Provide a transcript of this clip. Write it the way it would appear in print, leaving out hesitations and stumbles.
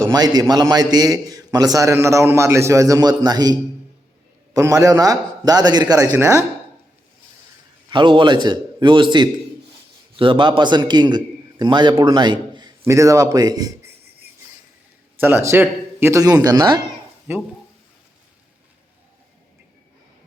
माहिती आहे मला, माहिती आहे मला, साऱ्यांना राऊंड मारल्याशिवाय जमत नाही. पण मला ना दादागिरी करायची ना, हा? हळू बोलायचं व्यवस्थित. तुझा बाप असन किंग, ते माझ्या पुढं नाही, मी त्याचा बाप आहे. चला शेठ, येतो घेऊन त्यांना येऊ.